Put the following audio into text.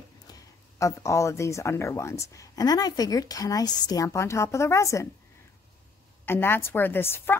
Of all of these under ones. And then I figured, can I stamp on top of the resin? And that's where this front